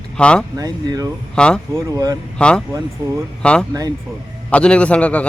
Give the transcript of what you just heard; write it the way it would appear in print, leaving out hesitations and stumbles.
90 41 14 94. अजून एकदा सांगा काका.